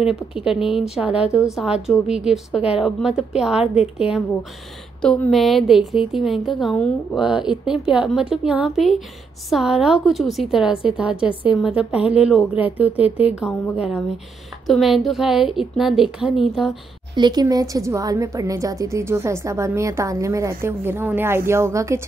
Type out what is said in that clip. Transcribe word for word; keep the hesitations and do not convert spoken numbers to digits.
उन्हें पक्की करनी है इंशाल्लाह। तो साथ जो भी गिफ्ट्स वगैरह मतलब प्यार देते हैं वो। तो मैं देख रही थी, मैंने कहा गाँव इतने प्यार, मतलब यहाँ पे सारा कुछ उसी तरह से था जैसे मतलब पहले लोग रहते होते थे गाँव वगैरह में। तो मैंने तो खैर इतना देखा नहीं था, लेकिन मैं छजवाल में पढ़ने जाती थी। जो फैसलाबाद में या तानले में रहते होंगे ना, उन्हें आइडिया होगा कि।